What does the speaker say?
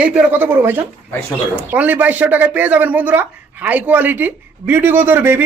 এই পেয়ারা কত বড় ভাইজান? 2200 টাকা। অনলি 2200 টাকায় পেয়ে যাবেন বন্ধুরা, high quality beauty গোদর baby.